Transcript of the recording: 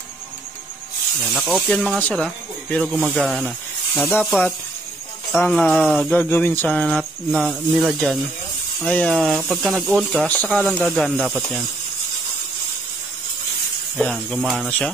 Yan, naka-off yan mga sir ha, pero gumagana na. Na dapat ang gagawin sana nila dyan ay pagka nag-on ka, saka lang gagana dapat yan. Ayan, gumana siya.